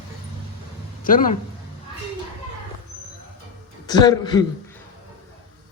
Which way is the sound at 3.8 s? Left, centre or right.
Centre.